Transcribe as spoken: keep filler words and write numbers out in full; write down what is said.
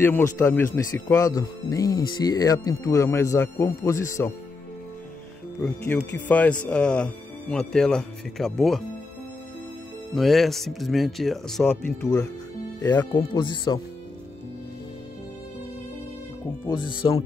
Queria mostrar mesmo nesse quadro, nem em si é a pintura, mas a composição. Porque o que faz a, uma tela ficar boa não é simplesmente só a pintura, é a composição. A composição.